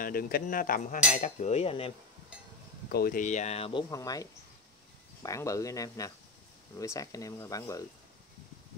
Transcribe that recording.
Đường kính nó tầm 2,5 tấc anh em. Cùi thì 4 phân mấy. Bản bự anh em nè. Mình sát anh em coi bản bự.